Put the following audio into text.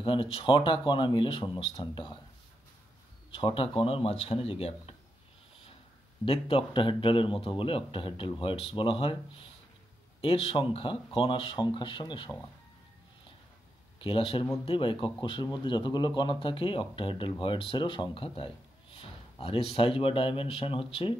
এখানে ছটা কণা মিলে শূন্যস্থানটা হয়, ছটা কণার মাঝখানে যে গ্যাপটা দেখতে অক্টাহেড্রালের মতো বলে অক্টাহেড্রাল ভয়েডস বলা হয়। এর সংখ্যা কণার সংখ্যার সঙ্গে সমান। কেলাসের মধ্যে বা একক কোষের মধ্যে যতগুলো কণা থাকে অক্টাহেড্রাল ভয়েডসেরও সংখ্যা তাই। আর এর সাইজ বা ডাইমেনশন হচ্ছে